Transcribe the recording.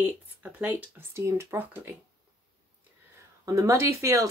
Eats a plate of steamed broccoli. On the muddy field